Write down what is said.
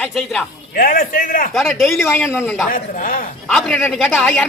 செய்துடா. வேலை செய்துடா. கடை daily வாங்கணும்டா. Operator கேட்டா.